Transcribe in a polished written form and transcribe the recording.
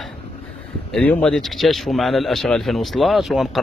اليوم غادي تكتشفوا معنا الأشغال فين وصلات.